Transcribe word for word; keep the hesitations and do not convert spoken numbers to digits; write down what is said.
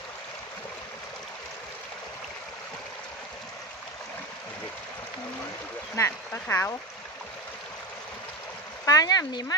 นั่นปลาขาว ปลาย่ำนี่มา